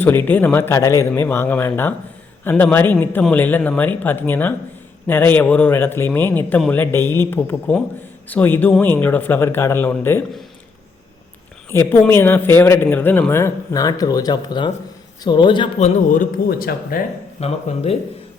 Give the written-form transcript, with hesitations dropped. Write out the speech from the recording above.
சொல்லிவிட்டு நம்ம கடையில் எதுவுமே வாங்க வேண்டாம். அந்த மாதிரி நித்தமுல்லையில் இந்த மாதிரி பார்த்திங்கன்னா நிறைய ஒரு ஒரு இடத்துலையுமே நித்தமுல்லை டெய்லி பூ பூக்கும். ஸோ இதுவும் எங்களோட ஃப்ளவர் கார்டனில் உண்டு. எப்போவுமே என்ன ஃபேவரட்டுங்கிறது நம்ம நாட்டு ரோஜாப்பூ தான். ஸோ ரோஜாப்பூ வந்து ஒரு பூ வச்சா கூட நமக்கு வந்து